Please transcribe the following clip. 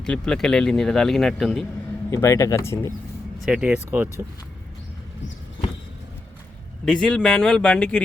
క్లిప్లకి వెళ్ళింది, ఇక్కడ తగిలినట్టుంది, ఇది బయటకు వచ్చింది. సెట్ చేసుకోవచ్చు. డీజిల్ మాన్యువల్ బండికి.